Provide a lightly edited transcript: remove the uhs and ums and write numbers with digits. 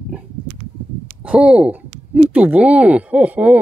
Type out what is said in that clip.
Oh, muito bom! Oh, oh.